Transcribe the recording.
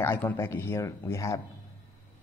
Icon pack here we have.